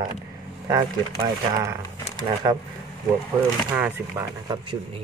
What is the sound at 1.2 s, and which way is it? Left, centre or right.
Speech, centre.